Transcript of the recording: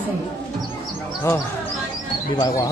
Đi vài quả.